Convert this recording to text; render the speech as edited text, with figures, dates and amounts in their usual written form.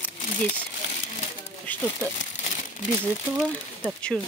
Здесь что-то без этого. Так, что?